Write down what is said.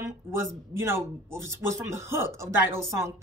Was, you know, was from the hook of Dido's song.